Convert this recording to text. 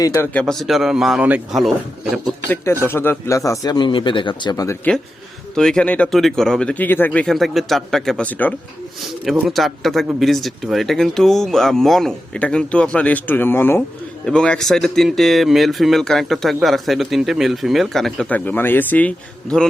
এটার ক্যাপাসিটার মান অনেক ভালো, এটা প্রত্যেকটা 10,000 প্লাস আছে, আমি মেপে দেখাচ্ছি আপনাদেরকে। তো এখানে এটা তৈরি করা হবে। তো কী কী থাকবে? এখানে থাকবে 4টা ক্যাপাসিটর এবং 4টা থাকবে ব্রিজ রেক্টিফায়ার। এটা কিন্তু মনো, এটা কিন্তু আপনার রেস্টুরেন্ট মনো, এবং এক সাইডে 3টে male female connector থাকবে, আর এক সাইডে 3টে male female connector থাকবে। মানে এসি ধরুন।